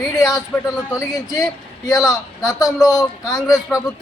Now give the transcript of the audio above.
బీడీ హాస్పిటల్ను తొలగించి ఇలా గతంలో కాంగ్రెస్ ప్రభుత్వం.